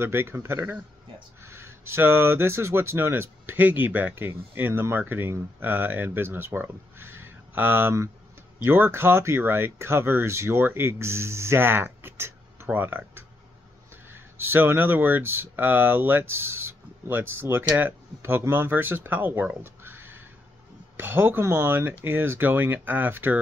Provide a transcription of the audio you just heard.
Big competitor? Yes. So this is what's known as piggybacking in the marketing and business world. Your copyright covers your exact product. So in other words, let's look at Pokemon versus Palworld. Pokemon is going after